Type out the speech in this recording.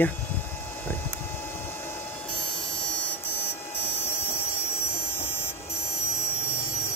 Nhé.